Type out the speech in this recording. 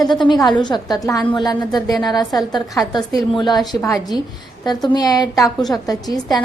तर तुम्ही घालू शकतात. लहान मुलांना जर देणार असाल तर खात असतील मुलं अशी भाजी तर तुम्ही टाकू शकता चीज.